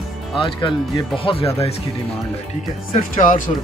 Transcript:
आजकल ये बहुत ज़्यादा इसकी डिमांड है, ठीक है। सिर्फ 400।